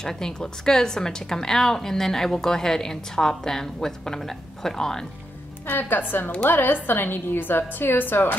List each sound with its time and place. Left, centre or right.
0.0 s a woman's voice: centre
5.7 s a woman's voice: left